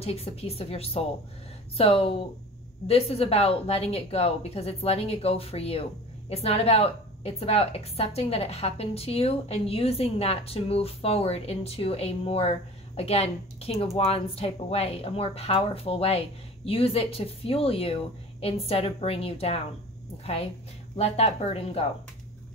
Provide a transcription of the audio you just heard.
Takes a piece of your soul. So this is about letting it go, because it's letting it go for you. It's not about, it's about accepting that it happened to you and using that to move forward into a more, again, King of Wands type of way, a more powerful way. Use it to fuel you instead of bring you down, okay? Let that burden go.